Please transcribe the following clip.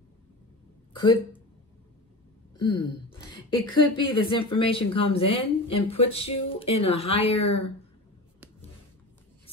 It could be this information comes in and puts you in a higher